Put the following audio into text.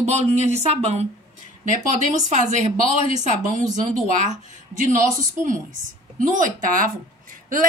Bolinhas de sabão, né? Podemos fazer bolas de sabão usando o ar de nossos pulmões. No oitavo,